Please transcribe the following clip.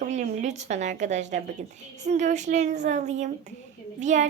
Lütfen arkadaşlar, bakın. Sizin görüşlerinizi alayım. Bir yer.